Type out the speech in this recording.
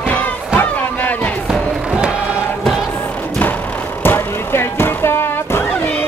Apanallay San Carlos. Callichaykita.